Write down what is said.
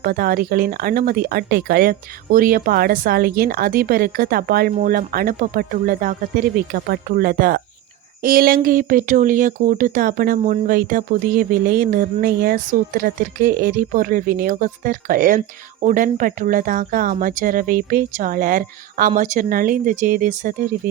விண்ணப்பதாரிகளின் அனுமதி அட்டைகள் உரிய பாடசாலையின் அதிபருக்கு தபால் மூலம் அனுப்பப்பட்டுள்ளதாக தெரிவிக்கப்பட்டுள்ளது. இலங்கை பெட்ரோலிய கூட்டுத்தாபனம் முன்வைத்த புதிய விலை நிர்ணய சூத்திரத்திற்கு எரிபொருள் விநியோகஸ்தர்கள் உடன்பட்டுள்ளதாக அமைச்சரவை பேச்சாளர் அமைச்சர் நலிந்த ஜயதிஸ்ஸ.